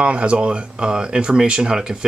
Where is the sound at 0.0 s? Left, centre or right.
Right.